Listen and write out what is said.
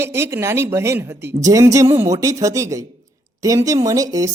એક નાની બહેન હતી. જેમ જેમ હું મોટી થતી ગઈ તેમ તેમ મને.